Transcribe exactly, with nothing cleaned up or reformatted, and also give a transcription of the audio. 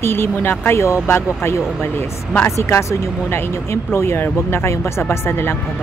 Muna kayo bago kayo umalis. Maasikaso nyo muna inyong employer, wag na kayong basta-basta na lang umalis.